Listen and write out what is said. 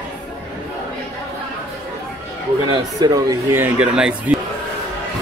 We're gonna sit over here and get a nice view.